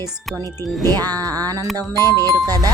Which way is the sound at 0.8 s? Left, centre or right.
Right.